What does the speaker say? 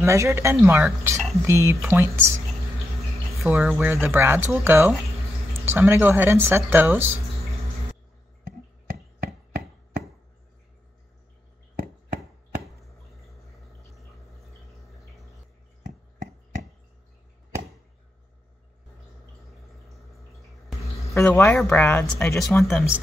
Measured and marked the points for where the brads will go. So I'm going to go ahead and set those. For the wire brads, I just want them